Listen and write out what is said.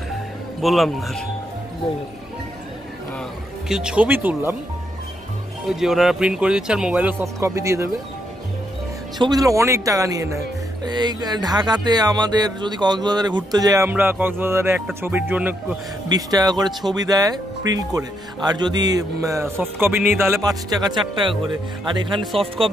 বললাম না। যাই হোক, কিছু ছবি তুললাম, ওই যে ওনারা প্রিন্ট করে দিচ্ছে আর মোবাইলেও সফট কপি দিয়ে দেবে। ছবি তুলে অনেক টাকা নিয়ে নেয়। এই ঢাকাতে আমাদের যদি কক্সবাজারে ঘুরতে যাই আমরা, কক্সবাজারে একটা ছবির জন্য 20 টাকা করে ছবি দেয় প্রিন্ট করে, আর যদি সফট কপি নিই তাহলে 5 টাকা 4 টাকা করে। আর এখানে সফট কপি।